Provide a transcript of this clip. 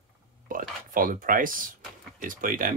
But for the price, it's pretty damn